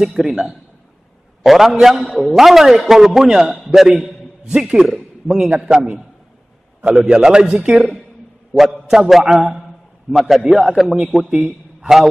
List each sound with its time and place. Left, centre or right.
0.0 s a man's voice: centre
8.5 s a man's voice: centre